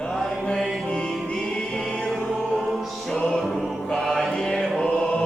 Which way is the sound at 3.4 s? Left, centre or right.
Centre.